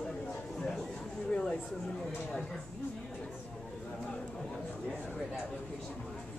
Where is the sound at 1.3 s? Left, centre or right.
Centre.